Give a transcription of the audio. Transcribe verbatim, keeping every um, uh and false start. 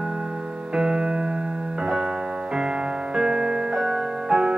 (no speech)